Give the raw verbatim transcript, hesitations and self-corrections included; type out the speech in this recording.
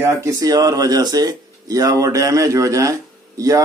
या किसी और वजह से या वो डैमेज हो जाएं या।